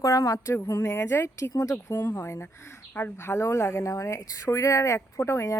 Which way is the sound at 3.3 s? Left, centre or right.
Left.